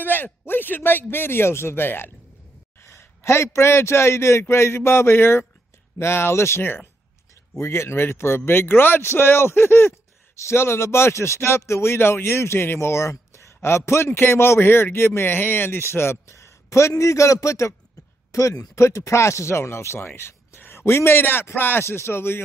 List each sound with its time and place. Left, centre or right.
0.0 s a man's voice: left
2.8 s a man's voice: left
10.3 s speech: left